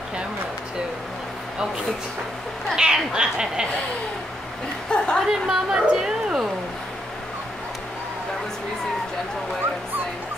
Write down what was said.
Camera too. Okay. What did Mama do? That was Reese's gentle way of saying.